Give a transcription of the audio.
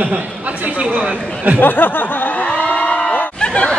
I'll take you on.